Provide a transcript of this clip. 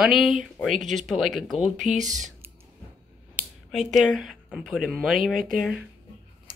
Money, or you could just put like a gold piece right there. I'm putting money right there.